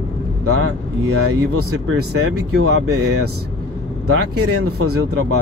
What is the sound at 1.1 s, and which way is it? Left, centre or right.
Speech, right.